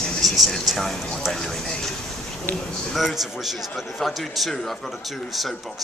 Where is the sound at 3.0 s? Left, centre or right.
Centre.